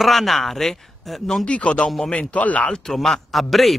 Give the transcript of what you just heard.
Franare, non dico da un momento all'altro, ma a breve.